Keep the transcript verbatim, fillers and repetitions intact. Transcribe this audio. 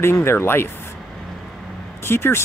Their life. Keep your